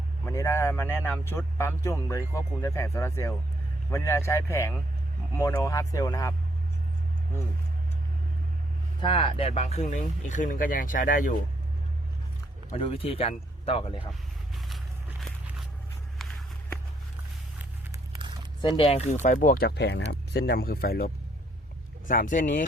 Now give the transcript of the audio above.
วันนี้เรามาแนะนำชุดปั๊มจุ่มโดยควบคุมด้วยแผงโซลาร์เซลล์วันนี้เราใช้แผง mono half cell นะครับ นี่ ถ้าแดดบังครึ่งนึง อีกครึ่งนึงก็ยังใช้ได้อยู่ มาดูวิธีการต่อกันเลยครับ เส้นแดงคือไฟบวกจากแผงนะครับ เส้นดำคือไฟลบ สามเส้นนี้